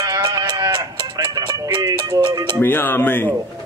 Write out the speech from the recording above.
Miami.